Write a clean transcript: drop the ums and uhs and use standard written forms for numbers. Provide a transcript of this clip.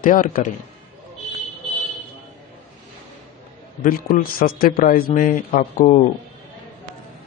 तैयार करें। बिल्कुल सस्ते प्राइस में आपको।